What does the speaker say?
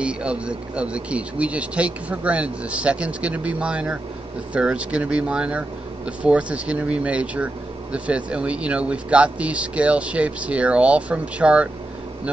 Of the keys. We just take for granted the second's going to be minor, the third's going to be minor, the fourth is going to be major, the fifth, and we've got these scale shapes here, all from chart.